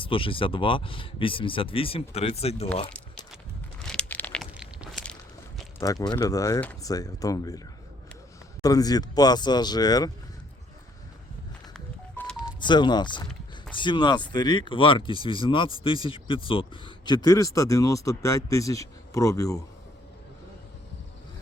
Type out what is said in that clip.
162 88 32. Так виглядає цей автомобіль. Транзит пасажир. Це у нас 17 рік, вартість 18 500, 495 тисяч пробігу.